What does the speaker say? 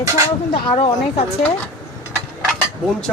এছাড়াও কিন্তু আরও অনেক আছে। বোন।